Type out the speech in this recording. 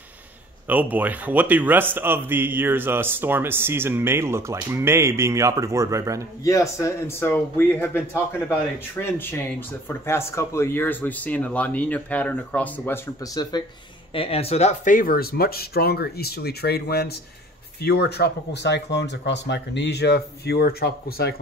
Oh boy, what the rest of the year's storm season may look like. May being the operative word, right, Brandon? Yes, and so we have been talking about a trend change that for the past couple of years we've seen a La Nina pattern across the Western Pacific. And so that favors much stronger easterly trade winds, fewer tropical cyclones across Micronesia, fewer tropical cyclones.